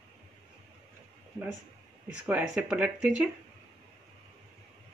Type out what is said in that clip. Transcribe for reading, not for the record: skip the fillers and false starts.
बस इसको ऐसे पलट दीजिए।